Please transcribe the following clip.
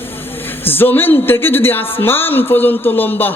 জমিন থেকে যদি আসমান পর্যন্ত লম্বা।